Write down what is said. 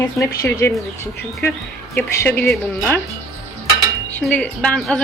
Makinesinde pişireceğimiz için çünkü yapışabilir bunlar. Şimdi ben az